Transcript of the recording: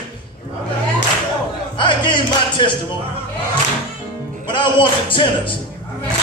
I gave my testimony, but I want the tenors.